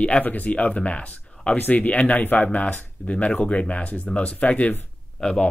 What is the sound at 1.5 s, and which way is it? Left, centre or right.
Speech, left.